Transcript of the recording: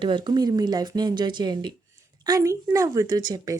వరకు మీరు మీ లైఫ్ని ఎంజాయ్ చేయండి అని నవ్వుతూ చెప్పేసి.